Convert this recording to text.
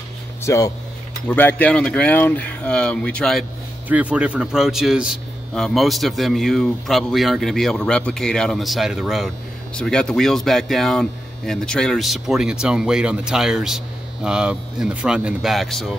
So we're back down on the ground. We tried 3 or 4 different approaches. Most of them you probably aren't going to be able to replicate out on the side of the road. So we got the wheels back down and the trailer is supporting its own weight on the tires in the front and in the back. So.